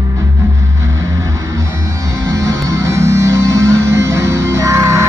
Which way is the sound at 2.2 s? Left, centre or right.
Right.